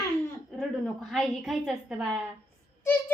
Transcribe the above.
रडू नको. हाय, ही खायचं असतं बाळा.